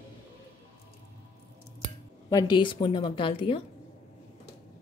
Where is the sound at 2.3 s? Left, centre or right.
Centre.